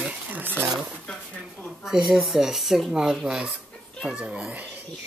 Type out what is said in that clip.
So this is the Sigma Bus puzzle.